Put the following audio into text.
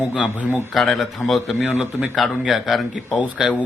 भुईमुग काढायला थांबवतं. मी म्हणलं तुम्ही काढून घ्या, कारण की पाऊस काय.